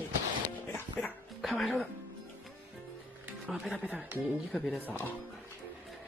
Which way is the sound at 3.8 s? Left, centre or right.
Right.